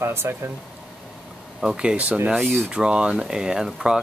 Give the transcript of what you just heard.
5 seconds. Okay, so now you've drawn an approximate.